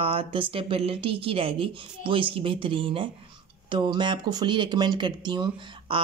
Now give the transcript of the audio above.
बात स्टेबिलिटी की रह गई, वो इसकी बेहतरीन है। तो मैं आपको फुली रिकमेंड करती हूँ।